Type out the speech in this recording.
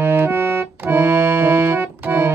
(no speech)